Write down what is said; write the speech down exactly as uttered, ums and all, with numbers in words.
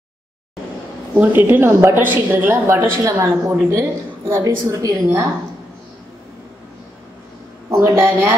உருட்டிட்டு நம்ம butter sheet இருக்குல்ல, பட்டர் ஷீட்டில் மேலே போட்டுட்டு அதை அப்படியே சுருட்டிடுங்க. உங்கள் ட.